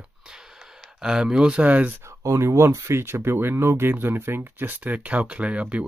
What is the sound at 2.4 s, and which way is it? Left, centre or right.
Speech, right.